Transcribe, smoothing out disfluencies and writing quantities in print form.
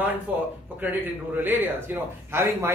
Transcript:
For credit in rural areas. You know, having my